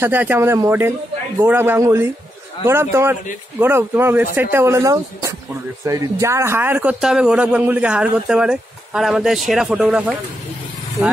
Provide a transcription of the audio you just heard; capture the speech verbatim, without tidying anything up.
সাথে আছে আমাদের মডেল গৌরব গাঙ্গুলি। গৌরব, তোমার গৌরব তোমার ওয়েবসাইটটা বলে দাও। কোনো ওয়েবসাইট যার হায়ার করতে হবে গৌরব গাঙ্গুলিকে হায়ার করতে পারে। আর আমাদের সেরা ফটোগ্রাফার।